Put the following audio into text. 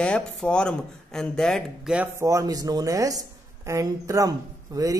Gap form, and that gap form is known as antrum. Very